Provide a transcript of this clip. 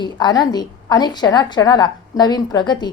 आनंदी आणि क्षणाक्षणाला नवीन प्रगती.